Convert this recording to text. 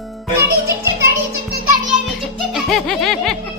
કડી ચીક ચીક કડી ચીક ચીક કડી આવી ચીક ચીક.